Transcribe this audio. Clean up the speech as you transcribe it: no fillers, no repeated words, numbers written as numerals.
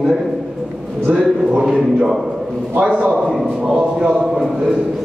Ձեր հոգեվիճակը։ Այս առթիվ հավաստիացնում եմ ձեզ,